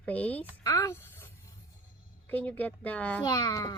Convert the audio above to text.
Face? Can you get the Yeah.